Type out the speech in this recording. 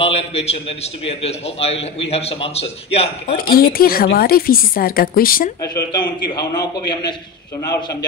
Question that needs to be addressed. Hope we have some answers. Yeah. और ये थे हमारे VC sir का क्वेश्चन। मैं सोचता हूँ उनकी भावनाओं को भी हमने सुना और समझा।